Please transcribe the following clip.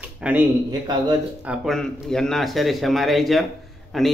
आणि हे कागद आपण यांना अशा रेषा मारायच्या आणि.